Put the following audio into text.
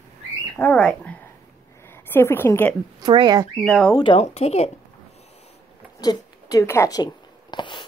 All right. See if we can get Freya. No, don't take it. To do catching.